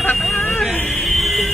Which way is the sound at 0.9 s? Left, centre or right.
Centre.